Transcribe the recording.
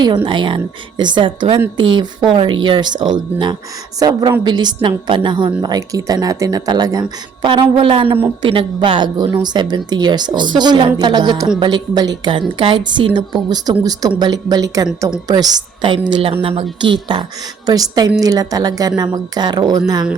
Ngayon, ayan, is 24 years old na. Sobrang bilis ng panahon. Makikita natin na talagang parang wala namang pinagbago nung 70 years old siya, Gusto ko lang talaga tong balik-balikan. Kahit sino po gustong-gustong balik-balikan tong first time nilang na magkita. First time nila talaga na magkaroon ng